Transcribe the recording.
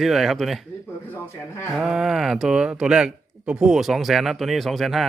ที่อะไรครับตัวนี้ ตัวนี้เปิดไป250,000 ตัวแรกตัวผู้200,000นะตัวนี้250,000